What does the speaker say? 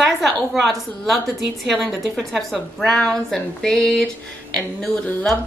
Besides that, overall, I just love the detailing, the different types of browns and beige and nude. Love